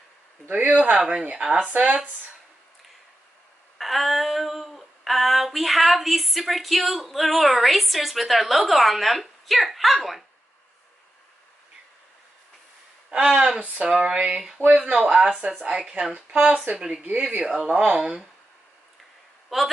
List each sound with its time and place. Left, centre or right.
0.7 s speech: right
0.9 s speech: centre
1.6 s speech: right
3.7 s a sound: centre
13.1 s speech: right
17.0 s speech: right
17.5 s speech: centre
19.5 s speech: centre